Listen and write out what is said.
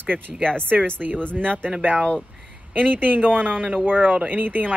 Scripture, you guys. Seriously, it was nothing about anything going on in the world or anything.